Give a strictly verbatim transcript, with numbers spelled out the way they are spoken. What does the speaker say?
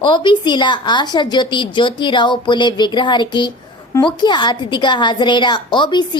ఓబీసీల ఆశాజ్యోతి జ్యోతిరావు పూలే విగ్రహానికి ముఖ్య అతిథిగా హాజరైన ఓబీసీ.